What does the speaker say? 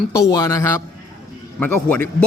ตัวนะครับ มันก็หวด